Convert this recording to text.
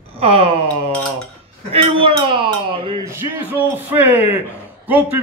Ah, et voilà, les jeux sont faits. Complimenti.